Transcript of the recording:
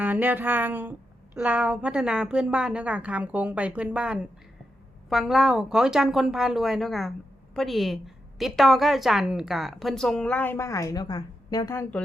แนวทางลาวพัฒนาเพื่อนบ้านเนาะค่ะข้ามโค้งไปเพื่อนบ้าน ฟังเล่าของอาจารย์คนพารวยเนาะค่ะพอดีติดต่อกับอาจารย์กะเพิ่นส่งไลน์มาให้เนาะค่ะแนวทางตัว